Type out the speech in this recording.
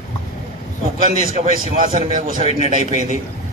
కుక్కను తీసుకుపోయి సింహాసనం మీద కూర్చోబెట్టినట్టు అయిపోయింది.